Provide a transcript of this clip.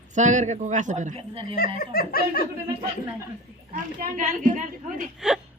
सागर का कोका असं करा. घाल घाल, खाऊ दे.